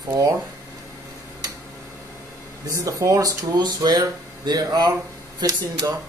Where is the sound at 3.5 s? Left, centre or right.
Right.